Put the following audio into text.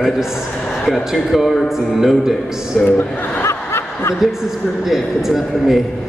I just got two cards and no dicks, so. Well, the dicks is for Dick, it's not for me.